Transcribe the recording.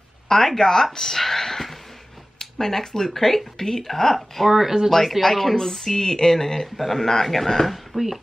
I got my next Loot Crate beat up. Or is it just the other one was I can see in it, but I'm not gonna. Wait.